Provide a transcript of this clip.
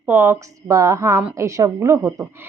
Pox বা হাম এইসবগুলো হতো।